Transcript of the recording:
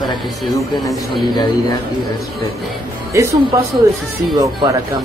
Para que se eduquen en solidaridad y respeto. Es un paso decisivo para cambiar.